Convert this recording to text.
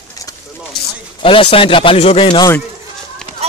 Olha só, hein, atrapalha o jogo aí não, hein.